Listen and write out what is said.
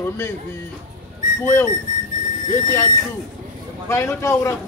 Romans 12 vhesi ya2 painotaura.